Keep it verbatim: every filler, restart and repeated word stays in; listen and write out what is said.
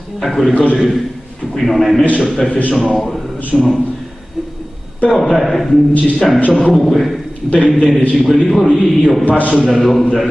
A quelle cose che tu qui non hai messo perché sono, sono... Però dai, ci stanno, insomma, comunque, per intenderci, in quel libro lì io passo dallo, dal,